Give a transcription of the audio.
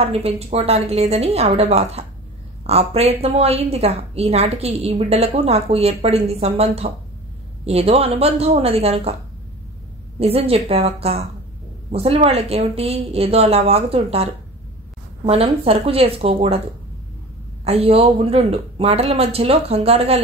వారిని పెంచుకోవటానికి లేదని ఆవిడ బాధ. ఆ ప్రయత్నమూ అయ్యిందిగా. ఈనాటికి ఈ బిడ్డలకు నాకు ఏర్పడింది సంబంధం. ఏదో అనుబంధం ఉన్నది కనుక. నిజం చెప్పావక్క, ముసలి వాళ్ళకేమిటి ఏదో అలా వాగుతుంటారు, మనం సరుకు చేసుకోకూడదు. అయ్యో ఉండుండు, మాటల మధ్యలో కంగారుగా.